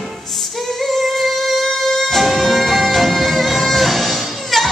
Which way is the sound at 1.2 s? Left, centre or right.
Centre.